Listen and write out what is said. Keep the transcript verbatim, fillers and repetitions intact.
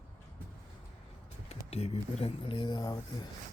பற்றிய விவரங்கள் ஏதாவது.